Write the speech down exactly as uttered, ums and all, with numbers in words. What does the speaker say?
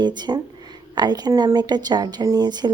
পেয়েছেন। আর এখানে আমি একটা চার্জার নিয়েছিলাম।